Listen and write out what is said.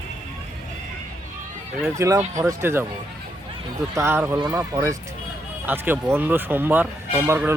ভেবেছিলাম ফরেস্টে যাব, কিন্তু তার হলো না। ফরেস্ট আজকে বন্ধ, সোমবার সোমবার করে।